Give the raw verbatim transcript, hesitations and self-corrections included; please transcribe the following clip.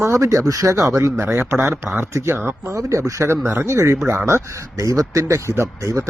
ആത്മാവിന്റെ അഭിഷേകം അവരിൽ നിറയപ്പെടാൻ പ്രാർത്ഥിക്കുക. ആത്മാവിന്റെ അഭിഷേകം നിറഞ്ഞു കഴിയുമ്പോഴാണ് ദൈവത്തിന്റെ ഹിതം, ദൈവത്തിന്റെ.